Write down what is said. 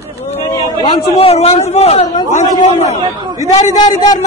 Once more, once more, once more. इधर इधर इधर।